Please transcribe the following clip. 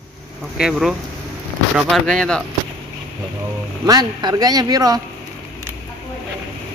Oke bro, berapa harganya toh? Man, harganya piro?